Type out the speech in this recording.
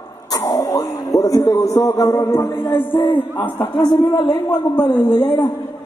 Ahora sí te gustó, cabrón. Épale, mira este. Hasta acá se vio la lengua, compadre, desde allá era.